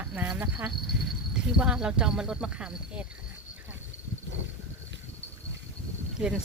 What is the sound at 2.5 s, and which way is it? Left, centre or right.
Speech, right.